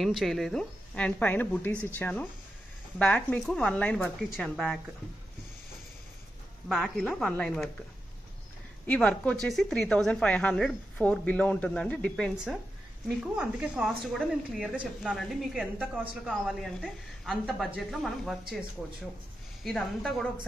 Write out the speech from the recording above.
ఏం చేయలేదు. అండ్ పైన బుటీస్ ఇచ్చాను. బ్యాక్ మీకు one line work ఇచ్చాను. బ్యాక్ ఇలా one line work. ఈ వర్క్ వచ్చేసి 3500 4 బిలో ఉంటుందండి, డిపెండ్స్ మీకు. అందుకే కాస్ట్ కూడా నేను క్లియర్గా చెప్తున్నానండి. మీకు ఎంత కాస్ట్లో కావాలి అంటే అంత బడ్జెట్లో మనం వర్క్ చేసుకోవచ్చు. ఇదంతా కూడా ఒకసారి.